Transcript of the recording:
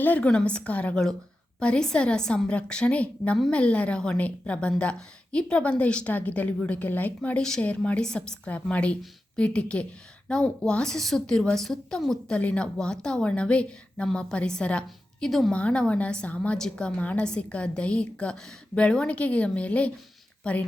ಎಲ್ಲರಿಗೂ ನಮಸ್ಕಾರಗಳು. ಪರಿಸರ ಸಂರಕ್ಷಣೆ ನಮ್ಮೆಲ್ಲರ ಹೊಣೆ ಪ್ರಬಂಧ. ಈ ಪ್ರಬಂಧ ಇಷ್ಟ ಆಗಿದ್ದಲ್ಲಿ ವಿಡಿಯೋಕ್ಕೆ ಲೈಕ್ ಮಾಡಿ, ಶೇರ್ ಮಾಡಿ, ಸಬ್ಸ್ಕ್ರೈಬ್ ಮಾಡಿ. ಪೀಠಿಕೆ: ನಾವು ವಾಸಿಸುತ್ತಿರುವ ಸುತ್ತಮುತ್ತಲಿನ ವಾತಾವರಣವೇ ನಮ್ಮ ಪರಿಸರ. ಇದು ಮಾನವನ ಸಾಮಾಜಿಕ, ಮಾನಸಿಕ, ದೈಹಿಕ ಬೆಳವಣಿಗೆಯ ಮೇಲೆ.